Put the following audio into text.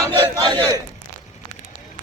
पाहिजे.